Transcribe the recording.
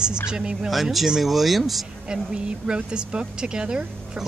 This is Jimmy Williams. I'm Jimmy Williams. And we wrote this book together from